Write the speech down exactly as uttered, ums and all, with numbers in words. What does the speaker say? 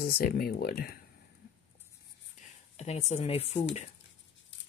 Does it say Maywood? I think it says Mayfood.